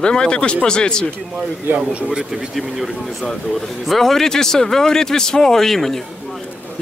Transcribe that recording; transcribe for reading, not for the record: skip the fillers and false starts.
Ви маєте якусь позицію. Які мають право говорити від імені організатора. Ви говоріть від свого імені.